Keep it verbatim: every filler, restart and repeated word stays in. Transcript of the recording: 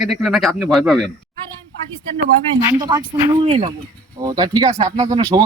দেখলে নাকি আপনি ভয় পাবেন। আরে আমি পাকিস্তানের ভয় পাই না, আমি তো পাকিস্তানের উড়ে যাবো। ও, তা ঠিক আছে, আপনার জন্য শুভ।